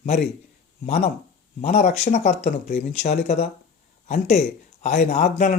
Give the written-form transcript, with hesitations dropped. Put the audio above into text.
మరి మనం మన రక్షణకర్తను ప్రేమించాలి కదా. అంటే ఆయన ఆజ్ఞలను.